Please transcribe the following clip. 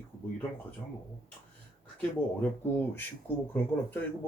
있고 뭐 이런 거죠. 뭐 크게 뭐 어렵고 쉽고 뭐 그런 건 없죠. 이거 뭐.